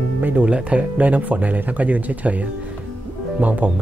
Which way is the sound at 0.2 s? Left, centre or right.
Right.